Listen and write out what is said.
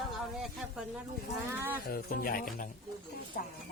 ต้องเอาเลขให้เพิ่นนะลูกนะ คุณยายกำลัง